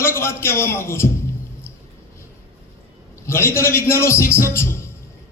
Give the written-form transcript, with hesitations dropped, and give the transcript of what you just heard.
અલગ વાત કહેવા માંગુ છું. ગણિત અને વિજ્ઞાનનો શિક્ષક છું.